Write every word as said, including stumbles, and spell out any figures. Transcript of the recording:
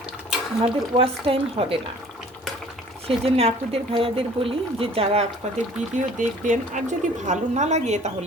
আমাদের watch time হবে না। সেজন্য আপুদের ভাইয়াদের বলি যে যারা আপনাদের ভিডিও দেখবেন আর যদি ভালো না লাগে তাহলে।